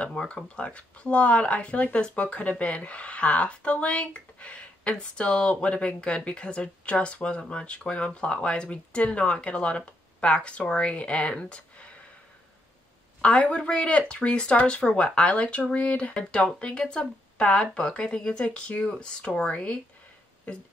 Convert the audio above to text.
A more complex plot. I feel like this book could have been half the length and still would have been good because there just wasn't much going on plot-wise. We did not get a lot of backstory, and I would rate it 3 stars for what I like to read. I don't think it's a bad book. I think it's a cute story.